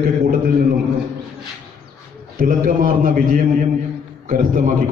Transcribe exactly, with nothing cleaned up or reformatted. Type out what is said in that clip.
കൂട്ടത്തിൽ നിന്നും തിളക്കമാർന്ന വിജയം കരസ്ഥമാക്കി.